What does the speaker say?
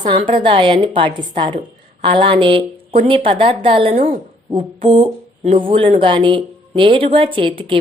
సాంప్రదాయాన్ని పాటిస్తారు. అలానే కొన్ని పదార్థాలను ఉప్పు, నువ్వులను కానీ నేరుగా చేతికి.